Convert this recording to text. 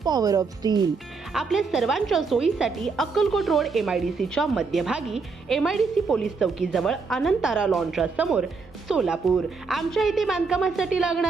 Power of steel. आपल्या सर्वांच्या सोयीसाठी अक्कलकोट रोड MIDCच्या मध्यभागी, MIDC police चौकीजवळ, अनंतारा लॉनच्या समोर, सोलापूर. आमच्या इथे बांधकामासाठी लागणार.